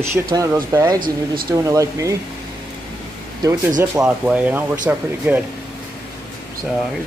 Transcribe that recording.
A shit ton of those bags and you're just doing it like me, do it the Ziploc way, you know, it works out pretty good. So here's